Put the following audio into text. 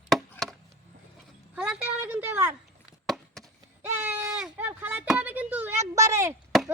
ফালাতে হবে কিন্তু এবার। এবার ফালাতে হবে কিন্তু একবারে।